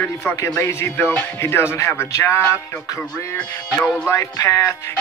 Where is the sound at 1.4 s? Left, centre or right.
Left.